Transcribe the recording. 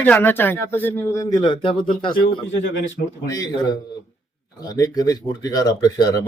जानना चाहेंगे. आता जे निवेदन दिलं त्याबद्दल काय सांगाल? पीओपीच्या ज्या गणेश मूर्ती नाही, अनेक गणेश मूर्तिकार आपल्या शहरामध्ये.